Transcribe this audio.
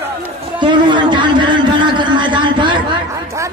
दोनों 98 रन बनाकर मैदान पर।